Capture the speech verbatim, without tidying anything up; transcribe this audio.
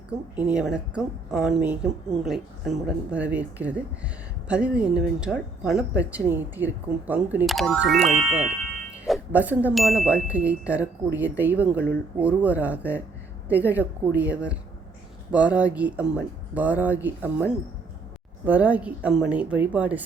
இனிய வணக்கம். ஆன்மீகம் உங்களை அன்புடன் வரவேற்கிறது. பதிவு என்னவென்றால், பணப்பிரச்சனையை தீர்க்கும் பங்குனி பஞ்சமி வழிபாடு. வசந்தமான வாழ்க்கையை தரக்கூடிய தெய்வங்களுள் ஒருவராக திகழக்கூடியவர் வாராகி அம்மன். வாராகி அம்மன் வராகி அம்மனை வழிபாடு.